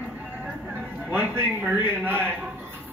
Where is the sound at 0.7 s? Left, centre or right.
Right.